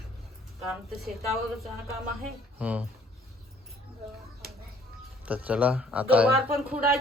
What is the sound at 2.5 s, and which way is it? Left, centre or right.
Speech, centre.